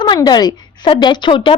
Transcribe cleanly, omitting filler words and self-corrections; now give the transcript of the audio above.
मंडळी, सध्या छोट्या.